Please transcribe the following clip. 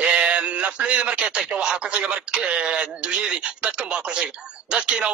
Nafleyda markay tagto waxaa ku xiga marka dunyadii, dadkan baa ku xiga dadkiina.